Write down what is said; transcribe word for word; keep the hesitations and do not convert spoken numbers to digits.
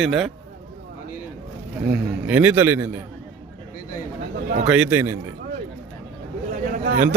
అయిందా? ఎన్ని తలినింది? ఒక ఈత అయినింది. ఎంత?